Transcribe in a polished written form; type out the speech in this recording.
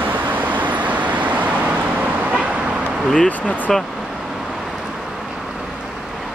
Лестница.